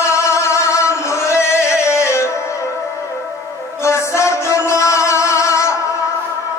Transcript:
हुए तो सदमा।